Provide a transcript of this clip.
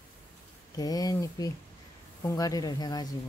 괜히 분갈이를 해가지고.